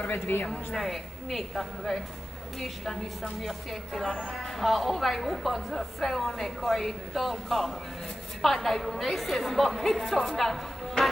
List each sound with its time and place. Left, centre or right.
0.1 s speech: left
0.7 s a woman's voice: centre